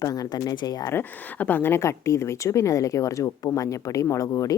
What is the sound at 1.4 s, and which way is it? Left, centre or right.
A woman's voice, left.